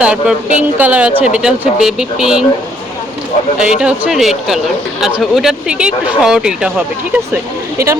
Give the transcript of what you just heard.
তারপর pink colour আছে, এটা হচ্ছে বেবি পিঙ্ক, আর এটা হচ্ছে রেড কালার। আচ্ছা, ওটার থেকে একটু শর্ট এটা হবে, ঠিক আছে। এটা।